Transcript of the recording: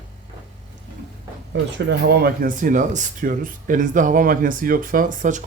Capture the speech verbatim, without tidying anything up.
Evet, şöyle hava makinesiyle ısıtıyoruz. Elinizde hava makinesi yoksa saç